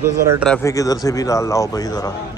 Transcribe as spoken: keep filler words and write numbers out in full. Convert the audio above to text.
तो ज़रा ट्रैफिक इधर से भी लाल लाओ भाई ज़रा।